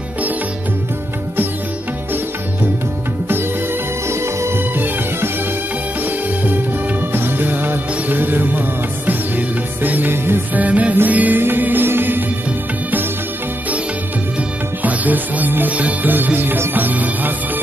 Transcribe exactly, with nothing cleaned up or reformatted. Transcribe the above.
ගඟ අද්දර මා සිහිල් සෙනෙහ සැනහී හද සන්තක විය අනුහස්.